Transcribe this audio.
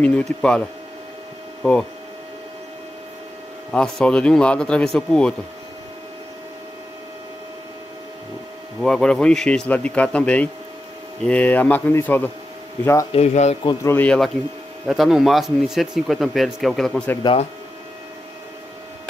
Minutos e para. Ó. A solda de um lado atravessou pro outro. Agora vou encher esse lado de cá também. A máquina de solda, eu já controlei ela aqui. Ela tá no máximo em 150 amperes, que é o que ela consegue dar.